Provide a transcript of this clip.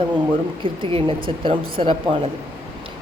வரும் கிருத்திகை நட்சத்திரம் சிறப்பானது.